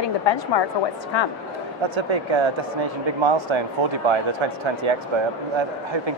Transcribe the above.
The benchmark for what's to come. That's a big destination, big milestone for Dubai, the 2020 Expo. Hoping